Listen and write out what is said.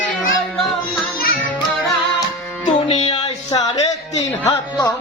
হইল মানুষ গড়া। দুনিয়ায় 3.5 হাত।